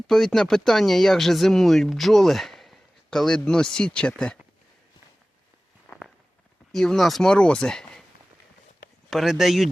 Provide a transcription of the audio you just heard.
Відповідь на питання, як же зимують бджоли, коли дно сітчате і в нас морози. Передають.